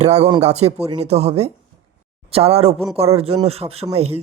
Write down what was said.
Dragon গাছে পরিণত হবে। চারা রোপণ করার জন্য সবসময় হেলদি।